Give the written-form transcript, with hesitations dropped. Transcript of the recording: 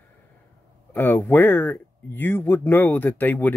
Where you would know that they would